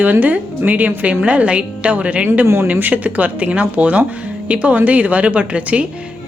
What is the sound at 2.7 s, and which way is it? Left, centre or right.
A woman's voice, right.